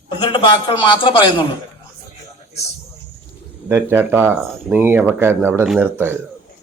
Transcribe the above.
ഒന്ന് രണ്ട് വാക്കുകൾ മാത്രമേ പറയുന്നുള്ളൂ. ചേട്ടാ, നീ അവക്കെ അവിടെ നിർത്ത്.